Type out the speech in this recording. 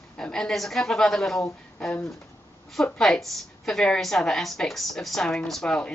And there's a couple of other little footplates for various other aspects of sewing as well.